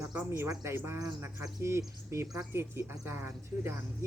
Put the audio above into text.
แล้วก็มีวัดใดบ้างนะคะที่มีพระเกจิอาจารย์ชื่อดังที่